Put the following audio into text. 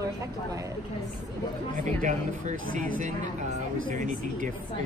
Affected by it. Having done the first season, was there anything different?